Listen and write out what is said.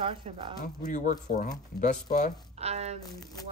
Talking about? Huh? Who do you work for, huh? Best Buy?